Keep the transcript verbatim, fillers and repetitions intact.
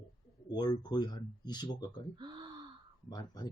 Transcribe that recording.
월 거의 한 이십억 가까이? 많이, 많이.